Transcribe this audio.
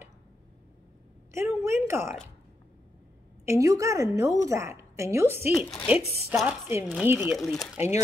They don't win God. And you got to know that. And you'll see it stops immediately. And you're